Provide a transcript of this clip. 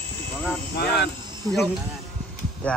Semangat. Semangat. Ya.